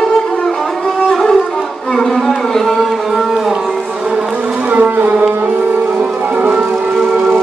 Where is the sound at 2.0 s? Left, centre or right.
Centre.